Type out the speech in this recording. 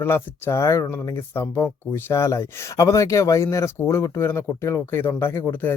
Glass ചായ ഉണ്ടെന്നുണ്ടെങ്കിൽ സംഭവം കുശാലായി. അപ്പോൾ നോക്കിയാൽ വൈകുന്നേരം സ്കൂൾ വിട്ടു വരുന്ന കുട്ടികൾക്കൊക്കെ ഇതുണ്ടാക്കി കൊടുത്തു.